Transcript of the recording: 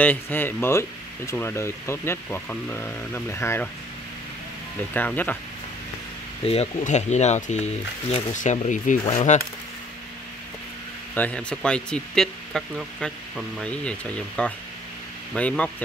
Thế hệ mới, nói chung là đời tốt nhất của con 502 rồi, đời cao nhất rồi. Thì cụ thể như nào thì anh em cùng xem review của em ha. Đây, em sẽ quay chi tiết các ngóc ngách con máy này cho anh em coi. Máy móc.